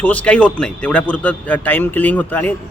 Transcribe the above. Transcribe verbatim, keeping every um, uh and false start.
ठोस काही होत नाही, तेवढ्यापुरतं टाईम किलिंग होतं आणि.